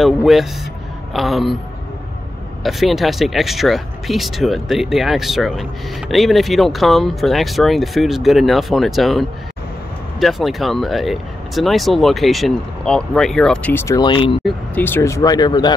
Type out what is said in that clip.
With a fantastic extra piece to it, the axe throwing. And even if you don't come for the axe throwing, the food is good enough on its own. Definitely come. It's a nice little location right here off Teaster Lane. Teaster is right over that